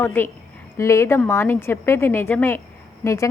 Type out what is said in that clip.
అవుద్ది. లేదమ్మా, నేను చెప్పేది నిజమే. నిజం.